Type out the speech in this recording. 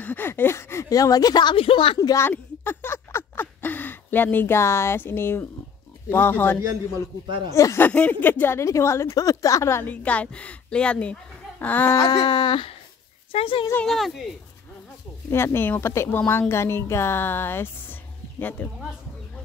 Yang bagian ambil mangga nih. Lihat nih guys, ini pohon. Kejadian di Maluku Utara. Ini kejadian di Maluku Utara nih guys. Lihat nih. Ah. Sayang, sayang, sayang, jangan. Lihat nih, mau petik buah mangga nih guys. Lihat tuh.